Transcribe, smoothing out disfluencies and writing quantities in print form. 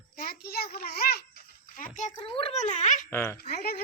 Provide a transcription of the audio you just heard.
রাতে যা খাবা, হ্যাঁ, রাতে এখন উঠবো না। হ্যাঁ। ভালো।